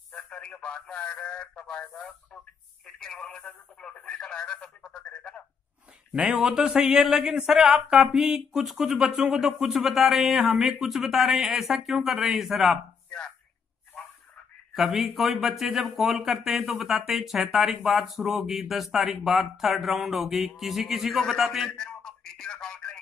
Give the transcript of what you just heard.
10 तारीख के बाद में आएगा, कब आएगा, तो इसकी इन्फॉर्मेशन जब नोटिफिकेशन आएगा तभी पता चलेगा ना। नहीं, वो तो सही है, लेकिन सर आप काफी कुछ कुछ बच्चों को तो कुछ बता रहे हैं, हमें कुछ बता रहे हैं, ऐसा क्यों कर रहे हैं सर आप? क्या? कभी कोई बच्चे जब कॉल करते हैं तो बताते हैं 6 तारीख बाद शुरू होगी, 10 तारीख बाद थर्ड राउंड होगी, किसी किसी को बताते हैं। सर वो तो पीजी का काउंसलिंग।